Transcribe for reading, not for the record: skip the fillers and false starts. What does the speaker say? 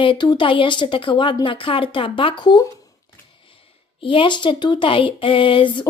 Tutaj jeszcze taka ładna karta Baku. Jeszcze tutaj z